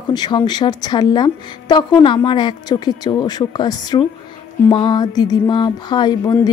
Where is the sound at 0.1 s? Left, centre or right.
Centre.